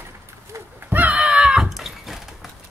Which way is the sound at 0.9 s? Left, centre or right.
Right.